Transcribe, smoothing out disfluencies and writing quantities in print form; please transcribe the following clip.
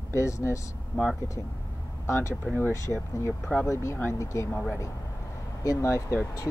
Business marketing, entrepreneurship, then you're probably behind the game already. In life, there are two